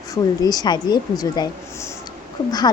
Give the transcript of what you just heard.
ফুল দিয়ে সাজিয়ে পুজো দেয়। খুব ভালো।